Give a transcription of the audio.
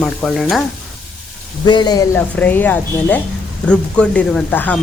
ಮಾಡ್ಕೊಳ್ಳೋಣ. ಬೇಳೆ ಎಲ್ಲ ಫ್ರೈ ಆದಮೇಲೆ ರುಬ್ಕೊಂಡಿರುವಂತಹ.